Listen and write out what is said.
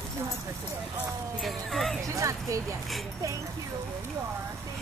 She's not spayed yet. Thank you. You are.